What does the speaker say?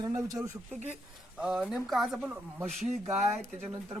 सरांना विचारू शकतो की नेमकं आज आपण म्हशी, गाय, त्याच्यानंतर.